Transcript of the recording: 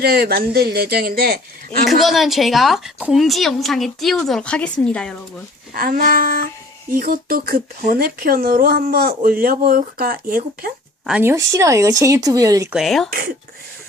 만들 예정인데 그거는 제가 공지 영상에 띄우도록 하겠습니다, 여러분. 아마 이것도 그 번외편으로 한번 올려볼까? 예고편? 아니요, 싫어요. 이거 제 유튜브에 올릴 거예요.